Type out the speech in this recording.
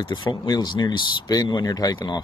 The front wheels nearly spin when you're taking off.